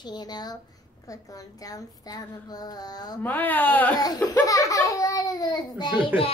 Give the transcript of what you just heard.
Channel. Click on thumbs down below. Maya! I wanted to say that.